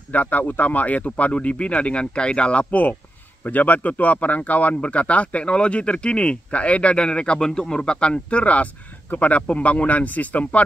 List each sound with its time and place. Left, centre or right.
0.1 s speech: left